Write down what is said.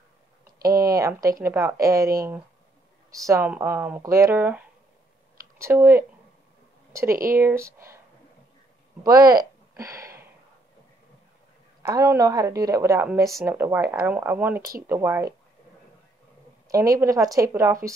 And I'm thinking about adding some glitter to it, to the ears. But I don't know how to do that without messing up the white. I want to keep the white. And even if I tape it off, you